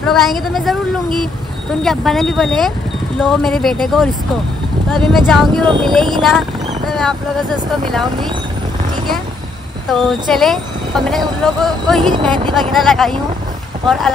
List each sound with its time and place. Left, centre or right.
0.0 s speech: centre
1.8 s speech: centre
6.9 s vehicle: centre
7.9 s speech: centre
9.8 s speech: centre
12.1 s speech: centre
12.7 s speech: centre